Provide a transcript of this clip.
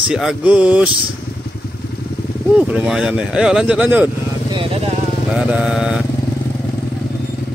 Si Agus. Lumayan nih. Ayo lanjut, lanjut. Oke, dadah. Dadah.